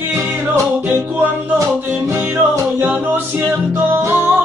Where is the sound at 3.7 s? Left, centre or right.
Right.